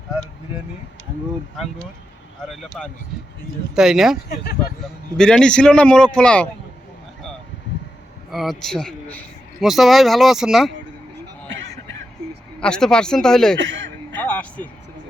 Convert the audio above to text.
আর বিরিয়ানি, আঙ্গুর, আঙ্গুর আর হইলো পানি। তাই না? বিরিয়ানি ছিল না মোরগ পোলাও? আচ্ছা, মোস্তা ভাই ভালো আছেন না? আসতে পারছেন তাহলে? আসছি।